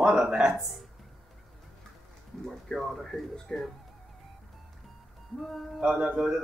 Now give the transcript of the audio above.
More than that. Oh my god, I hate this game. Oh no, go to